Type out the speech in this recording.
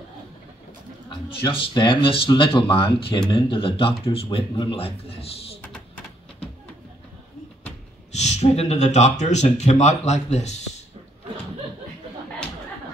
And just then this little man came into the doctor's waiting room like this. Straight into the doctor's and came out like this.